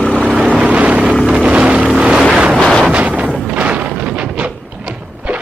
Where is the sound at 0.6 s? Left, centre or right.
Right.